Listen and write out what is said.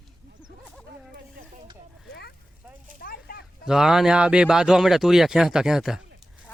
જો આને આ બે બાંધવા મળ્યા તુરિયા ખેંચતા ખેંચતા.